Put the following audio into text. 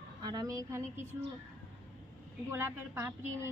আর আমি এখানে কিছু গোলাপের পাপড়ি নিয়ে।